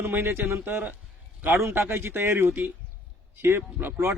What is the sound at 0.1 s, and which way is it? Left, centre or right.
A man's voice, right.